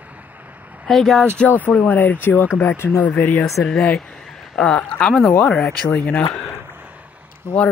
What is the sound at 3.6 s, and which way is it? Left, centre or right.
Speech, centre.